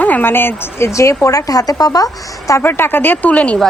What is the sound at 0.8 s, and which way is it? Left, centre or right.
Speech, left.